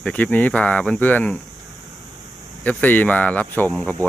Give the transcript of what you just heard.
เดี๋ยวคลิปนี้พาเพื่อนๆ FC มารับชมขบวน